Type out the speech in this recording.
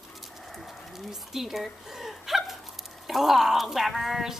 You stinker. Hup. Oh, levers.